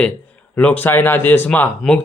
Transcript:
લોકશાહીના દેશમાં મુક્ત.